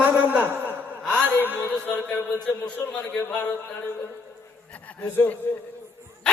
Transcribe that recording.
আর এই মোদী সরকার বলছে মুসলমানকে ভারত তাড়বে। এসো।